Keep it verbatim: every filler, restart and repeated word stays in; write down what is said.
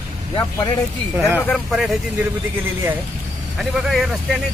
या पराठ्याची, गरमागरम पराठ्याची निर्मिती केलेली आहे. आणि बघा, या रस्त्याने.